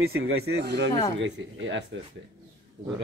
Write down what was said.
মিছিল গাইছে, ঘোড়ার মিছিল গাইছে, এই আস্তে আস্তে।